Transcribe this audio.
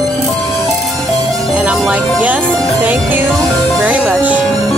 And I'm like, yes, thank you very much.